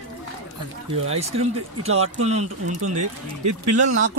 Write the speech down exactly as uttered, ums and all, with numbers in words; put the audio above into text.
Ice cream ఇట్లా పట్టుకుని ఉంటు- ఉంటుంది. ఇది పిల్లలు నాకు.